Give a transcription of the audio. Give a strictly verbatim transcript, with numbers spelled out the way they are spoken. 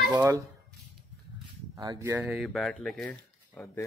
Ball आ गया है ये बैट लेके और।